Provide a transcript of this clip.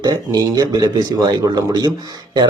நீங்கள் விலை பேசி வாங்கிக் கொள்ள முடியும்.